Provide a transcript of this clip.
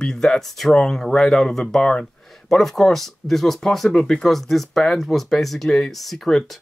Be that strong right out of the barn. But of course, this was possible because this band was basically a secret.